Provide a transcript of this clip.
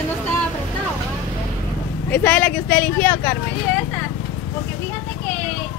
No está apretado, ¿va? Esa es la que usted eligió, Carmen. Sí, esa. Porque fíjate que